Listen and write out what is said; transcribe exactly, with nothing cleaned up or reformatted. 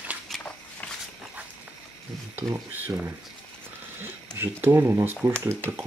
То все. Жетон у нас коштує таку.